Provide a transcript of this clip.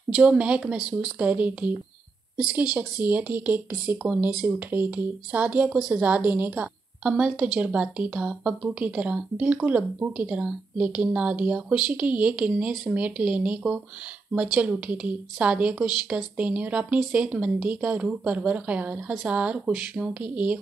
जो महक महसूस कर रही थी, उसकी शख्सियत ही के किसी कोने से उठ रही थी। सादिया को सज़ा देने का अमल तजुर्बाती था, अब्बू की तरह, बिल्कुल अब्बू की तरह। लेकिन नादिया खुशी की ये किरणें समेट लेने को मचल उठी थी। सादिया को शिकस्त देने और अपनी सेहतमंदी का रूह परवर ख़याल हज़ार खुशियों की एक।